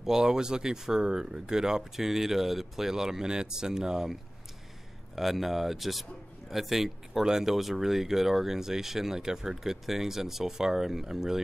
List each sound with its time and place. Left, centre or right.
0.0 s speech: centre